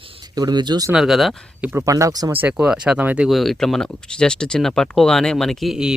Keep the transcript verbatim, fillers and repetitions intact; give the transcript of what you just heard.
ఇప్పుడు మీరు చూస్తున్నారు కదా, ఇప్పుడు పండాకు సమస్య ఎక్కువ శాతం అయితే ఇగో ఇట్లా మనం జస్ట్ చిన్న పట్టుకోగానే మనకి ఈ.